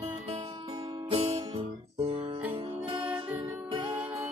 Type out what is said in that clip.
And even when I